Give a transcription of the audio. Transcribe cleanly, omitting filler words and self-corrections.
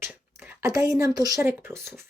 A daje nam to szereg plusów.